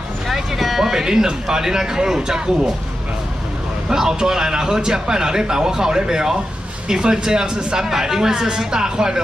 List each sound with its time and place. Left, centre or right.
0.3 s speech: centre
3.9 s a man's voice: centre